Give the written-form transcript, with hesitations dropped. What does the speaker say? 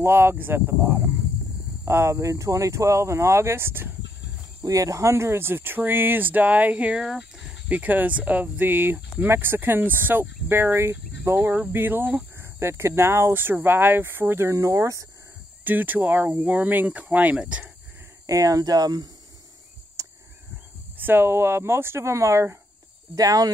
Logs at the bottom. In 2012, in August, we had hundreds of trees die here because of the Mexican soapberry borer beetle that could now survive further north due to our warming climate. And most of them are down.